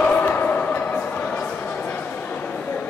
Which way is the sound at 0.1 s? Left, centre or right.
Left.